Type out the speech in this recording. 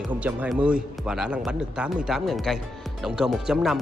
2020 và đã lăn bánh được 88.000 cây, động cơ 1.5.